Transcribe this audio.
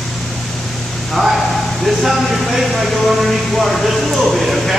All right, this time your face might go underneath water just a little bit, okay?